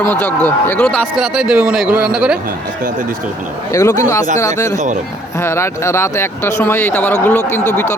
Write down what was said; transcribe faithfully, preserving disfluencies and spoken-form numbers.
কর্মযজ্ঞ। এগুলো তো আজকে রাতেই দেবে মনে হয়, এগুলো রান্না করে। হ্যাঁ, আজকে রাতে ডিস্ট্রিবিউশন হবে। এগুলো কিন্তু আজকে রাতের, হ্যাঁ, রাত রাত একটার সময় এই তাবারকগুলো কিন্তু বিতরণ।